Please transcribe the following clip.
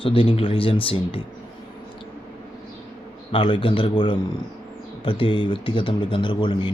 So దీనికి reasons ఏంటి? నాలో గందరగోళం, ప్రతి వ్యక్తిగతంలో గందరగోళం.